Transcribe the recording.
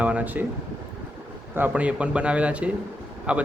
બનાવવાના છે. તો આપણે એ પણ બનાવેલા છે. આ.